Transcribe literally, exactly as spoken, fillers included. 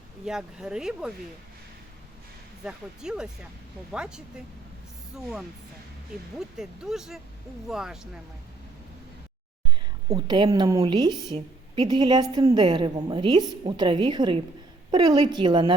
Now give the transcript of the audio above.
Як грибові захотілося побачити сонце. І будьте дуже уважними. У темному лісі під гілястим деревом ріс у траві гриб. Прилетіла на